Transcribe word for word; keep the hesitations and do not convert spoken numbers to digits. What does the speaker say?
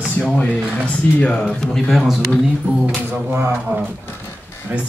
Et merci à Floribert Anzuluni pour nous avoir.